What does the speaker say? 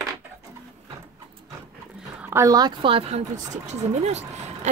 I like 500 stitches a minute.